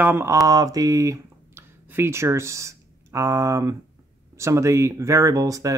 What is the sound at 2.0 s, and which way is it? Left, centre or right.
Speech, right.